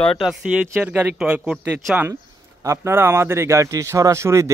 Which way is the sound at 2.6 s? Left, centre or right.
Right.